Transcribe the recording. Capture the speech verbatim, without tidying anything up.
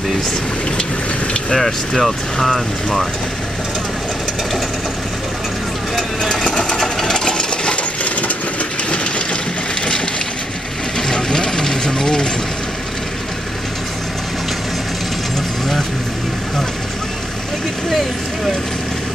These. There are still tons more. Now that one is an old one.